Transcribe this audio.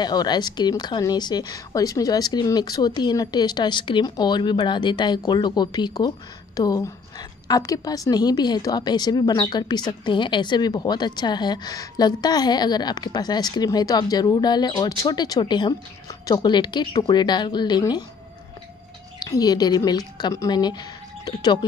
और आइसक्रीम खाने से, और इसमें जो ice cream mix होती है ना, test ice cream और भी बढ़ा देता है कोल्ड कॉफ़ी को। तो आपके पास नहीं भी है तो आप ऐसे भी बनाकर पी सकते हैं, ऐसे भी बहुत अच्छा है लगता है। अगर आपके पास आइसक्रीम है तो आप ज़रूर डालें। और छोटे छोटे हम चॉकलेट के टुकड़े डाल लेंगे। ये डेयरी मिल्क का मैंने चॉकलेट।